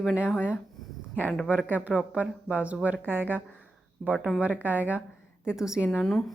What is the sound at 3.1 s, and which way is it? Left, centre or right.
Speech, right.